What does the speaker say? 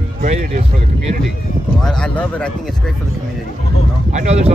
Great it is for the community. Oh, I love it. I think it's great for the community. You know? I know there's a